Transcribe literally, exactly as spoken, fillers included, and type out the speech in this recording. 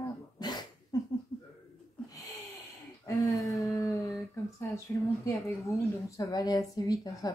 Euh, comme ça, je vais le monter avec vous, donc ça va aller assez vite, hein, ça.